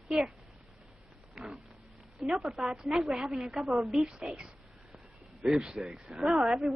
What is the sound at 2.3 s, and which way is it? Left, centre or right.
A woman's voice, centre.